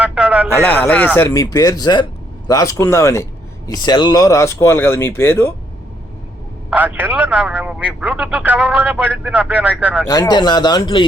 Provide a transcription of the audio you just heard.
మాట్లాడాలి. అలాగే సార్, మీ పేరు సార్ రాసుకుందామని, ఈ సెల్లో రాసుకోవాలి కదా మీ పేరు. ఆ సెల్ మీ బ్లూటూత్ కవర్ లోనే పడింది నా పేరు అయితే. అంటే నా దాంట్లో.